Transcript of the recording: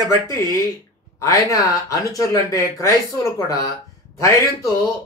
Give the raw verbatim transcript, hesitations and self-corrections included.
బట్టి ఆయన అనుచరులు అంటే క్రైస్తవులు కూడా ధైర్యంతో.